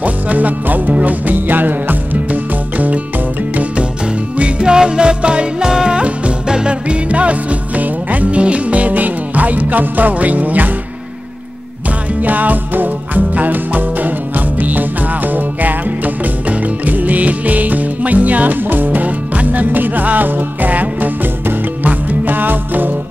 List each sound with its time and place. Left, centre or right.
0.0 s music: right
4.4 s music: right
12.2 s music: right